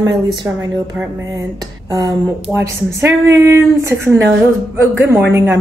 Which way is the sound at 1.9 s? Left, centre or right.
Centre.